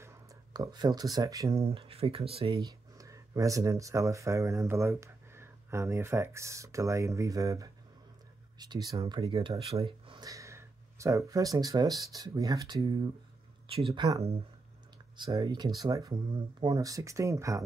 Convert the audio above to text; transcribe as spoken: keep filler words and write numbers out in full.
Got filter section, frequency, resonance, L F O and envelope, and the effects, delay and reverb, which do sound pretty good actually. So first things first, we have to choose a pattern. So you can select from one of sixteen patterns.